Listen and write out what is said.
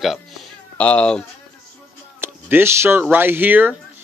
Up. This shirt right here.